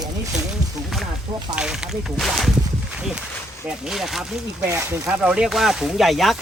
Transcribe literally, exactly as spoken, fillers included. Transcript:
อันนี้ถุงถุงขนาดทั่วไปนะครับนี่ถุงใหญ่ นี่แบบนี้นะครับนี่อีกแบบหนึ่งครับ เราเรียกว่าถุงใหญ่ยักษ์